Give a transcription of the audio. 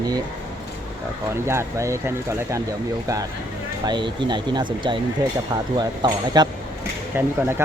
นี้ ก็ขออนุญาตไว้แค่นี้ก่อนแล้วกันเดี๋ยวมีโอกาสไปที่ไหนที่น่าสนใจนุ่มเทพจะพาทัวร์ต่อนะครับ แค่นี้ก่อนนะครับ